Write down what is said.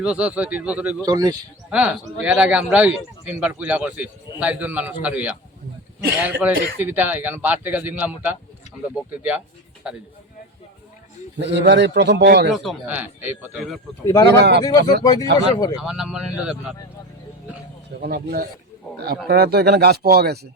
বছর 36 বছর হইব। 40। হ্যাঁ, এর আগে আমরাই তিনবার পূজা করছি, চারজন মানুষ হারিয়া। এরপরে দেখছি কিটা এখানে বার থেকে জিংলা মোটা আমরা ভক্তি দিয়া সারি দিচ্ছি। এবারে প্রথম পাওয়া গেছে। হ্যাঁ, এই প্রথম। এবার আবার 25 বছর, 35 বছর পরে। আমার নাম মনীন্দ্র দেবনাথ। এখন আপনারা তো এখানে গাছ পাওয়া গেছে।